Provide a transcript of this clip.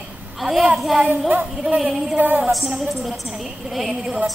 అదే అధ్యాయంలో 28వ వచనంలో చూడొచ్చండి. 28వ వచనం.